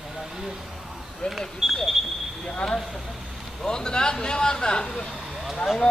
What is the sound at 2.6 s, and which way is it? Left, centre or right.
A man's voice, centre.